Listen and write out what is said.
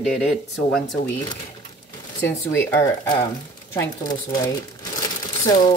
Did it so once a week since we are trying to lose weight. So.